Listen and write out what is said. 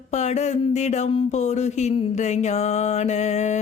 படர்ந்திடம் பொறுகின்ற ஞான.